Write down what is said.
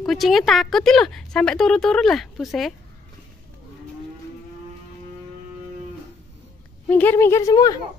Kucingnya takut loh, sampai turun-turun lah, Puse. Minggir, minggir semua.